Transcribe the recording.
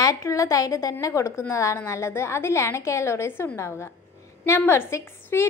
ഫാറ്റുള്ള തൈര് തന്നെ കൊടുക്കുന്നതാണ് നല്ലത്. അതിലാണ് കാലോറീസ് ഉണ്ടാവുക. Number 6, sweet.